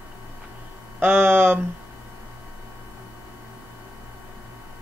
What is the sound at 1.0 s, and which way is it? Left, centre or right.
Speech, right.